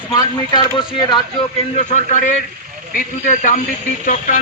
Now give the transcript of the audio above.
Smart meter বসিয়ে রাজ্য ও কেন্দ্র সরকারের বিদ্যুতের দাম বৃদ্ধির চক্রান্ত।